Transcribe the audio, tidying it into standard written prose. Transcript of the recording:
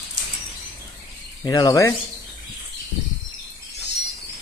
Mira, ¿lo ves?